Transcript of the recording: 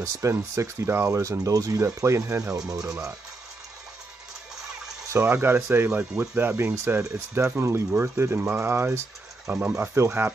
to spend $60, and those of you that play in handheld mode a lot. So I gotta say, like, with that being said, it's definitely worth it in my eyes. I feel happy.